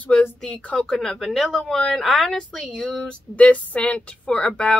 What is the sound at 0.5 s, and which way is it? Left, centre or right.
Speech, left.